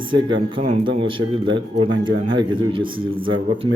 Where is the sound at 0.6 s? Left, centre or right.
Right.